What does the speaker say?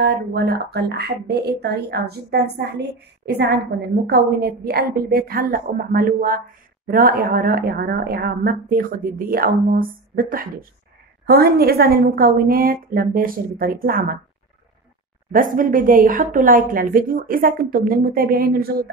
ولا أقل أحبائي، طريقة جدا سهلة. إذا عندكم المكونات بقلب البيت هلأ قوموا اعملوها، رائعة رائعة رائعة، ما بتاخد دقيقة ونص بالتحضير. هو هني إذا المكونات لنباشر بطريقة العمل. بس بالبداية حطوا لايك للفيديو إذا كنتم من المتابعين الجدد.